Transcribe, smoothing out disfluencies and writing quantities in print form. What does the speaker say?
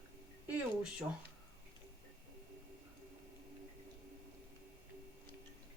І усьо.